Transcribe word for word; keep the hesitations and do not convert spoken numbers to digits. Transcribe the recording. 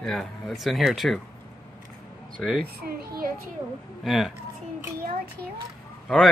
Yeah, it's in here too. See? It's in here too. Yeah. It's in here too. All right.